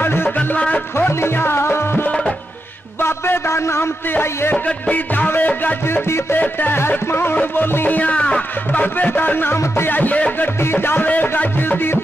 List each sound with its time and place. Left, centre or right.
0.0 s music: left
0.4 s music: left
0.9 s music: left
3.0 s a sound: left
4.1 s music: left
4.9 s music: left
5.9 s music: left
6.4 s music: left
10.6 s music: left
11.1 s music: left
11.7 s music: left